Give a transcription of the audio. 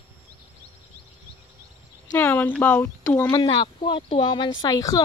เนี่ยมันเบาตัวมันหนักเพราะว่าตัวมันใส่เครื่อง